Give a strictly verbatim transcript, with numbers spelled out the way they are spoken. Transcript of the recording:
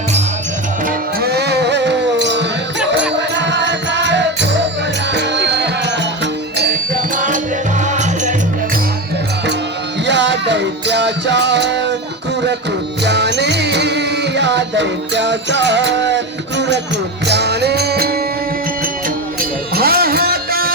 हो. या दैत्याच्या क्रूरकृत्याने, या दैत्याच्या क्रूरकृत्याने हाहाकार.